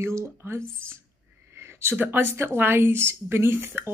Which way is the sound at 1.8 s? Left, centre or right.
Right.